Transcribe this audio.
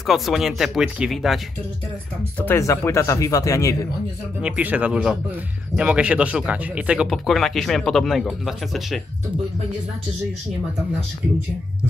Odsłonięte płytki widać. Co to jest za płyta ta Viva, to ja nie wiem. Nie piszę za dużo. Nie mogę się doszukać. I tego popcorna jakieś miałem podobnego. 2003. To będzie znaczy, że już nie ma tam naszych ludzi.